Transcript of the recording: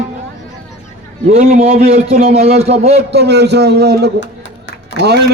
లోన్లు మాఫీ చేస్తున్నాం. ఆగస్టులో మొత్తం వ్యవసాయదారులకు. ఆయన.